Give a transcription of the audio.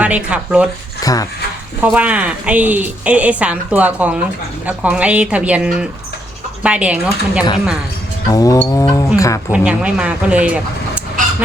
ว่าได้ขับรถ ครับ เพราะว่าไอ้สามตัวของไอ้ทะเบียนป้ายแดงเนาะมันยังไม่มา โอ้ครับผม มันยังไม่มาก็เลยแบบ